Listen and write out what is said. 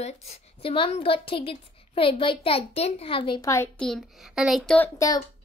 So Mom got tickets for a bike that didn't have a pirate theme, and I thought that.